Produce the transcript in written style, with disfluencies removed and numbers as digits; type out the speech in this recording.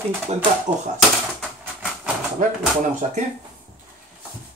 50 hojas. Vamos a ver, lo ponemos aquí.